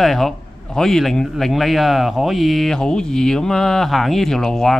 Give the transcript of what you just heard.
係可以令你啊，可以好易咁啊行呢條路啊。